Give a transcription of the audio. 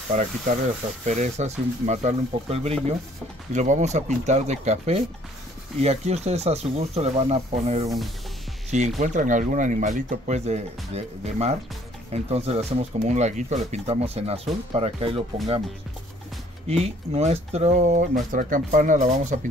Para quitarle las asperezas y matarle un poco el brillo. Y lo vamos a pintar de café. Y aquí ustedes a su gusto le van a poner un... Si encuentran algún animalito pues de mar, entonces le hacemos como un laguito, le pintamos en azul para que ahí lo pongamos. Y nuestra campana la vamos a pintar.